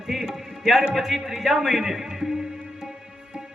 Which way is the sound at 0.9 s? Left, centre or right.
Centre.